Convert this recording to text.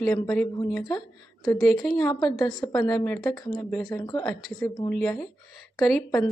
Flame पर ही भूनिएगा। तो देखें यहाँ पर 10 से 15 मिनट तक हमने बेसन को अच्छे से भून लिया है। करीब 15।